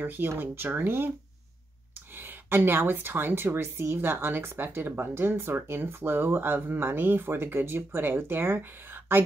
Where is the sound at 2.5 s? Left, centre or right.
Right.